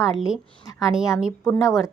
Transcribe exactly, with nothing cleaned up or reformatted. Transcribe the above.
काढली आणि आम्ही पुन्हा वर.